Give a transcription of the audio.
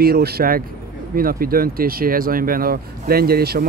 Bíróság minapi döntéséhez, amiben a lengyel és a